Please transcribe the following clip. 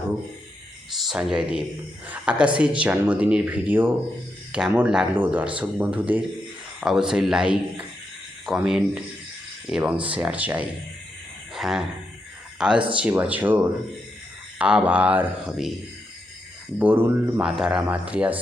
হোক সঞ্জয় দেব। আকাশের জন্মদিনের ভিডিও কেমন লাগলো দর্শক বন্ধুদের? অবশ্যই লাইক, কমেন্ট এবং শেয়ার চাই। হ্যাঁ, আসছে বছর আবার হবে বরুল মাতারা মাতৃ।